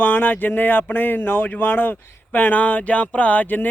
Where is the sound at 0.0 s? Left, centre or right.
Left.